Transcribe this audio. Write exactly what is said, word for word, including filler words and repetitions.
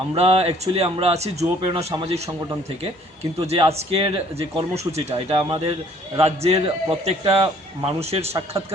আমরা অ্যাকচুয়ালি আমরা আছি যুব প্রেরণা সামাজিক সংগঠন থেকে, কিন্তু যে আজকের যে কর্মসূচিটা, এটা আমাদের রাজ্যের প্রত্যেকটা মানুষের সাক্ষাৎকার।